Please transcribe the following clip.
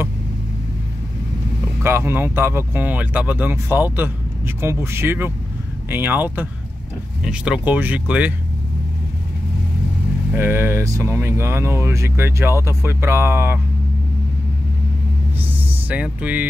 O carro não tava com, ele tava dando falta de combustível em alta. A gente trocou o giclê. Se eu não me engano, o giclê de alta foi para cento e